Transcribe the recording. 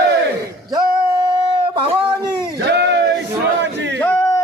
Jai Bhavani, Jai Shivaji. Jai.